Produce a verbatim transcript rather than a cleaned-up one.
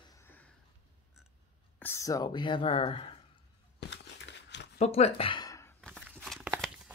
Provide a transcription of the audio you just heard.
So we have our booklet.